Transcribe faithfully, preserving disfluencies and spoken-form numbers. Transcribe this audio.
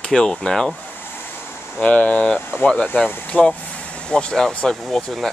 Killed now. Uh, I wiped that down with a cloth, washed it out with soap and water, and that.